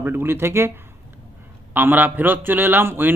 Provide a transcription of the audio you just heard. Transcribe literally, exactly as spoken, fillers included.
আপডেটগুলি থেকে। আমরা ফেরত চলে এলাম।